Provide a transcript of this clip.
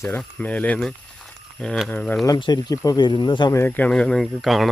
തരാം. മേലേന്ന് വെള്ളം ശരിക്കും ഇപ്പോൾ വരുന്ന സമയമൊക്കെ ആണെങ്കിൽ നിങ്ങൾക്ക് കാണാം.